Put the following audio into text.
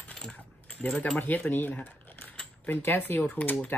นะครับ เดี๋ยวเราจะมา test ตัวนี้นะฮะ เป็นแก๊ส CO2